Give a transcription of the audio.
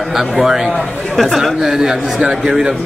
I'm boring. That's what I'm gonna do. I'm just gonna get rid of.